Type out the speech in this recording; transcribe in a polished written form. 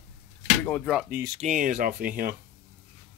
We're gonna drop these skins off in here.